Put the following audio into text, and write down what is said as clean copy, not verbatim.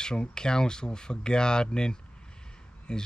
From council for gardening is